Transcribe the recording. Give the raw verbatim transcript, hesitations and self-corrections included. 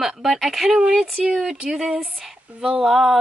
But I kind of wanted to do this vlog.